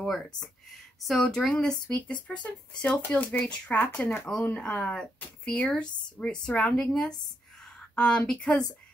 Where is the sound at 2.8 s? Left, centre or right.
Left.